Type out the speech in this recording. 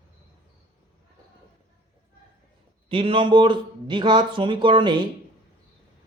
3 নম্বর দ্বিঘাত সমীকরণে।